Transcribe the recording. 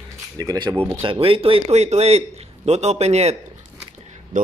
Hindi ko na siya bubuksan. Wait, wait, wait, wait! Don't open yet!